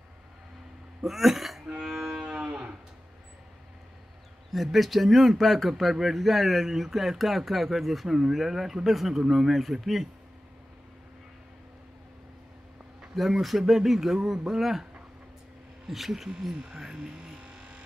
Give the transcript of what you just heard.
بس نون پاک پروردگار کا کا کا دسمن لا تو بس نکو نومه شفی دا مسببی گو بلا شکی دین فارمینی.